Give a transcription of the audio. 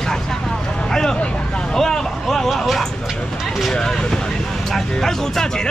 来，哎呦，好啊，好啊，好啊，好啦。来，排骨炸姐。